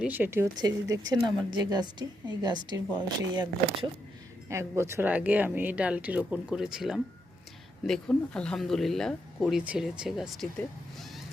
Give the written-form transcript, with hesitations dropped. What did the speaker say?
সেটি হচ্ছে এই যে দেখছেন আমার যে গাছটি, এই গাছটির বয়স এই এক বছর। এক বছর আগে আমি এই ডালটি রোপণ করেছিলাম। দেখুন আলহামদুলিল্লাহ কড়ি ছেড়েছে গাছটিতে।